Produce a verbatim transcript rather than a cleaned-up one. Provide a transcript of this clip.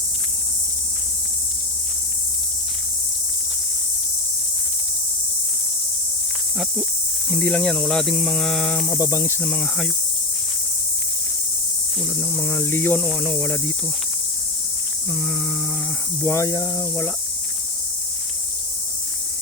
At hindi lang yan, wala ding mga mababangis na mga hayop. Tulad ng mga leon o ano, wala dito. Mga buhaya, wala.